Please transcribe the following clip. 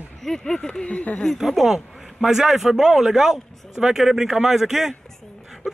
Tá bom. Mas e aí, foi bom? Legal? Sim. Você vai querer brincar mais aqui? Sim.